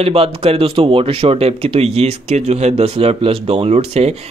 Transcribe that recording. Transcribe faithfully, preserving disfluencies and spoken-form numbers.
बात करें दोस्तों water shot app की, तो ये इसके जो है दस हज़ार प्लस डाउनलोड्स है।